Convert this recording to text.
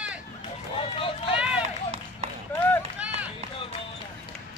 Back. There you go, Nolan.